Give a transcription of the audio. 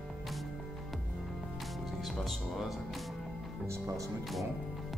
Cozinha espaçosa, um espaço muito bom.